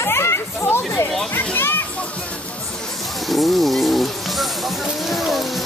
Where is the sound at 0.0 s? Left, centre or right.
Left.